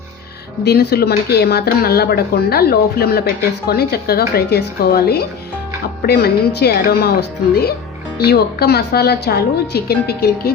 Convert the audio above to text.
దినుసులు మనకి ఏమాత్రం నల్లబడకుండా లో ఫ్లేమ్లో పెట్టేసుకొని చక్కగా ఫ్రై చేసుకోవాలి. అప్పుడే మంచి అరోమా వస్తుంది. ఈ ఒక్క మసాలా చాలు చికెన్ పికిల్కి.